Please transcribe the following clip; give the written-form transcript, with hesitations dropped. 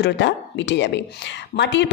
মিটে যাবে। মাটির।